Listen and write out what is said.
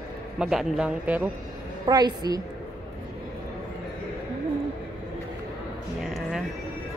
Magaan lang pero pricey. Yeah.